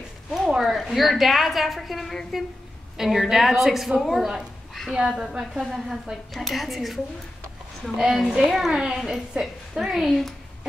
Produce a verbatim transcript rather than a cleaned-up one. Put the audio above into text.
Four. Your dad's African American? And your dad's six four? Alike. Yeah, but my cousin has like Your dad's six four? And Darren is six three.